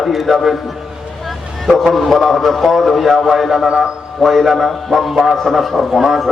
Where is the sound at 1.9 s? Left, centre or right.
Centre.